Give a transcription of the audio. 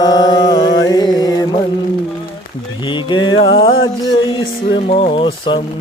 मन भीगे आज इस मौसम।